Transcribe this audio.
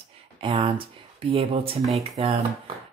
and be able to make them.